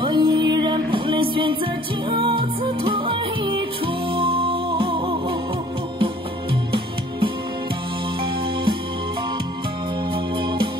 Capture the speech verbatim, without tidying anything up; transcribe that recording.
我依然不能选择就此退出。